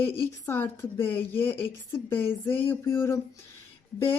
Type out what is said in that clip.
Bx artı By eksi Bz yapıyorum. B.